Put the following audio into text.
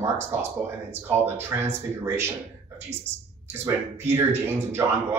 Mark's Gospel, and it's called the Transfiguration of Jesus. It's when Peter, James, and John go